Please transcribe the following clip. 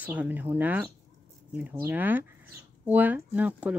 من هنا من هنا وننقل.